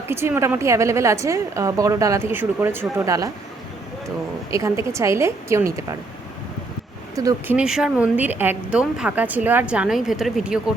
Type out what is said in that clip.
কিছুই মোটামুটি অ্যাভেলেবেল আছে, বড় ডালা থেকে শুরু করে ছোট ডালা। তো এখান থেকে চাইলে কেউ নিতে পারো। তো দক্ষিণেশ্বর মন্দির একদম ফাঁকা ছিল, আর জানোই ভেতরে ভিডিও।